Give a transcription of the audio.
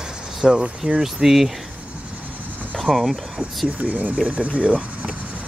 So here's the pump. Let's see if we can get a good view.